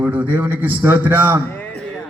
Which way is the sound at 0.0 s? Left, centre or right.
Right.